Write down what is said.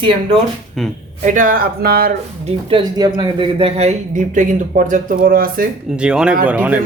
CM ডোর। এটা আপনার ডিপটা যদি আপনাকে দেখাই, ডিপটা কিন্তু পর্যাপ্ত বড় আছে। জি, অনেক বড়, অনেক।